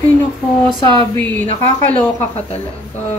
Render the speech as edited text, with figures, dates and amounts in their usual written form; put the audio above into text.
Ay nako, sabi, nakakaloka ka talaga.